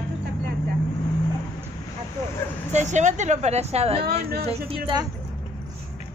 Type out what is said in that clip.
Esta planta. A todos. O sea, llévatelo para allá, Daniel. No, yo quiero que.